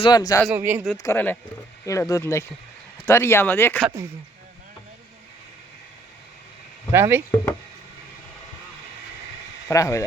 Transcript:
જો ને ઝાઝું ભેંસ દૂધ કરે ને એનું દૂધ નાખ્યું, તરિયામાં દેખાતું હતું. રાહવી રાહવે.